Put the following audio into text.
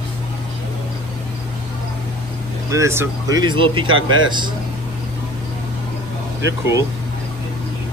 Look at this. Look at these little peacock bass. They're cool.